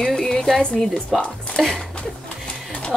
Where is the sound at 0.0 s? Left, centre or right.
Centre.